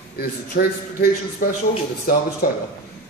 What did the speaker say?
It is a transportation special with a salvage title.